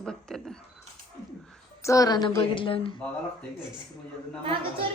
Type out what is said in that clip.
बघते आता. चोरानं बघितलं. बघा लागतंय काय कसं म्हणजे.